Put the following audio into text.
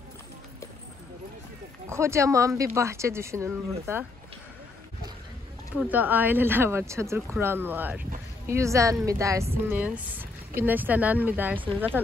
Kocaman bir bahçe düşünün burada. Burada aileler var, çadır kuran var. Yüzen mi dersiniz, güneşlenen mi dersiniz? Zaten.